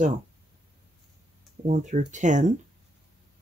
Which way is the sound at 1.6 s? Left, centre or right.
Right.